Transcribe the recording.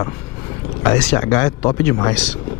A SH é top demais.